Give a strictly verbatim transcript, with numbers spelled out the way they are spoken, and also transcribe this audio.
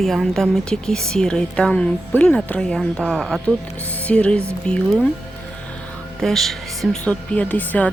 Трояндами, тільки сірий. Там пильна троянда, а тут сірий з білим. Теж сімсот п'ятдесят.